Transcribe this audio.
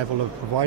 Level of providing.